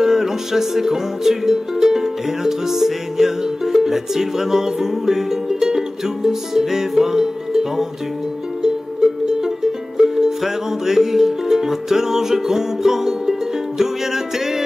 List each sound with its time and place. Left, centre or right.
0.0 s music: centre
9.2 s music: right